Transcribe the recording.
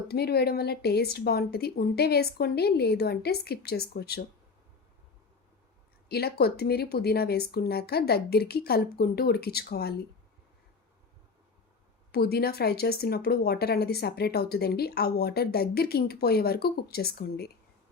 కొత్తిమీర వేయడం వల్ల టేస్ట్ బాగుంటుంది. ఉంటే వేసుకోండి, లేదు అంటే స్కిప్ చేసుకోవచ్చు. ఇలా కొత్తిమీర పుదీనా వేసుకున్నాక దగ్గరికి కలుపుకుంటూ ఉడికించుకోవాలి. పుదీనా ఫ్రై చేస్తున్నప్పుడు వాటర్ అనేది సపరేట్ అవుతుందండి. ఆ వాటర్ దగ్గరికి ఇంకిపోయే వరకు కుక్ చేసుకోండి.